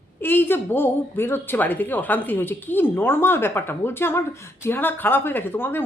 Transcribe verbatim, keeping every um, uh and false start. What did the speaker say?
এই যে বউ বেরোচ্ছে বাড়ি থেকে, অশান্তি হয়েছে, কি নর্মাল ব্যাপারটা। বলছে আমার চেহারা খারাপ হয়ে গেছে, তোমাদের।